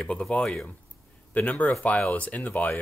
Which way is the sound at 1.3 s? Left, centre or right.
Left.